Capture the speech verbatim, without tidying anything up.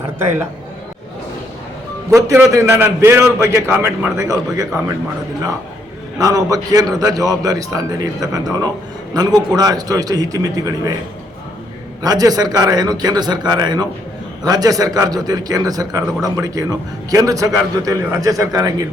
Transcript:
ಅರ್ಥ ಇಲ್ಲ. ಗೊತ್ತಿರೋದ್ರಿಂದ ನಾನು ಬೇರೆಯವ್ರ ಬಗ್ಗೆ ಕಾಮೆಂಟ್ ಮಾಡ್ದಂಗೆ ಅವ್ರ ಬಗ್ಗೆ ಕಾಮೆಂಟ್ ಮಾಡೋದಿಲ್ಲ. ನಾನು ಒಬ್ಬ ಕೇಂದ್ರದ ಜವಾಬ್ದಾರಿ ಸ್ಥಾನದಲ್ಲಿ ಇರ್ತಕ್ಕಂಥವನು. ನನಗೂ ಕೂಡ ಎಷ್ಟೋ ಎಷ್ಟೋ ಇತಿಮಿತಿಗಳಿವೆ. ರಾಜ್ಯ ಸರ್ಕಾರ ಏನು, ಕೇಂದ್ರ ಸರ್ಕಾರ ಏನು, ರಾಜ್ಯ ಸರ್ಕಾರ ಜೊತೆಯಲ್ಲಿ ಕೇಂದ್ರ ಸರ್ಕಾರದ ಒಡಂಬಡಿಕೆ ಏನು, ಕೇಂದ್ರ ಸರ್ಕಾರದ ಜೊತೆಯಲ್ಲಿ ರಾಜ್ಯ ಸರ್ಕಾರ ಹೆಂಗಿರ್ಬೇಕು.